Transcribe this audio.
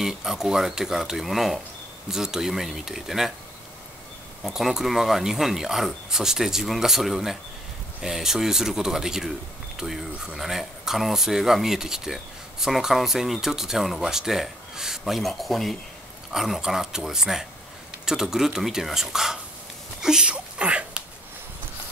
憧れてからというものをずっと夢に見ていてね、この車が日本にある、そして自分がそれをね、所有することができるというふうなね、可能性が見えてきて、その可能性にちょっと手を伸ばして、今ここにあるのかなってことですね。ちょっとぐるっと見てみましょうか。よいしょ。